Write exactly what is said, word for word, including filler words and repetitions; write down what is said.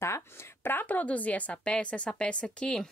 tá? Pra produzir essa peça, essa peça aqui,